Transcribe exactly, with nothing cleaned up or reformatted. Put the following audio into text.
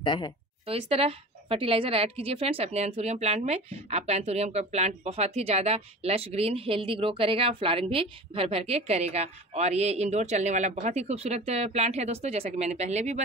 है। तो इस तरह फर्टिलाइज़र ऐड कीजिए फ्रेंड्स अपने एंथुरियम प्लांट में। आपका एंथुरियम का प्लांट बहुत ही ज़्यादा lush green healthy grow करेगा और फ्लावरिंग भी भर भर के करेगा। और ये इंडोर चलने वाला बहुत ही खूबसूरत प्लांट है दोस्तों, जैसा कि मैंने पहले भी।